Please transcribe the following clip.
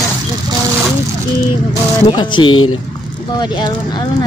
Sekali iki, bawa di alun-alun. Mo kacil. Bawa di alun-alun.